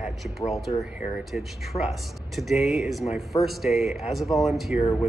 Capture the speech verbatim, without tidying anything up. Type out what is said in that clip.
At Gibraltar Heritage Trust. Today is my first day as a volunteer with